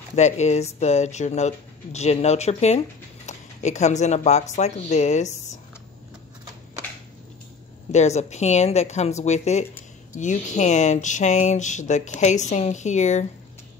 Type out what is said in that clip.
That is the Genotropin. It comes in a box like this. There's a pen that comes with it. You can change the casing here.